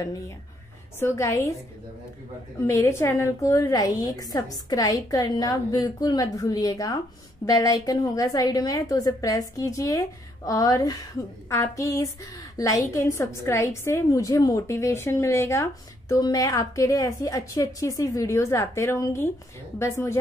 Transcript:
करनी है। So guys, मेरे चैनल को लाइक सब्सक्राइब करना बिल्कुल मत भूलिएगा। बेल आइकन होगा साइड में तो उसे प्रेस कीजिए और आपकी इस like and subscribe से मुझे मोटिवेशन मिलेगा, तो मैं आपके लिए ऐसी अच्छी अच्छी सी वीडियोस लाते रहूँगी। बस मुझे।